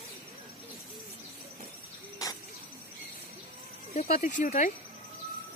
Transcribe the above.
त्यो कति क्युट है।